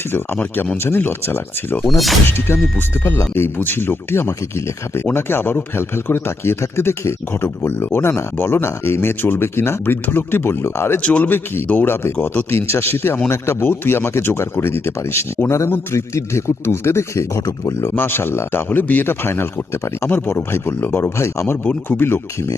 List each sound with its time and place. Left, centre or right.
0.9 s speech: left
1.8 s speech: centre
2.2 s speech: left
11.0 s a man's voice: left
11.3 s speech: left
12.2 s a man's voice: left
12.5 s speech: left
17.9 s speech: left
20.1 s speech: left
21.6 s speech: left